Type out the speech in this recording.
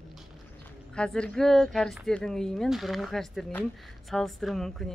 Қазіргі кәрістердің үйі мен бұрынғы кәрістердің үйін салыстыру мүмкін.